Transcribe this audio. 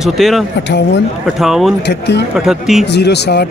113 58 58 38 38 060।